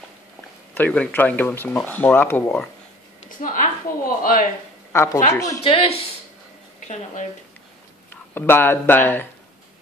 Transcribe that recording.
I thought you were going to try and give him some more apple water. It's not apple water. Apple juice. Apple juice. Crying out loud. Bye bye.